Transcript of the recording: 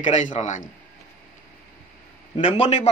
ក្តីស្រឡាញ់។ នៅមុននេះ។